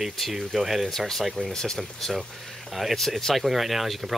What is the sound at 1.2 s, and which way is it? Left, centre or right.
Speech, centre.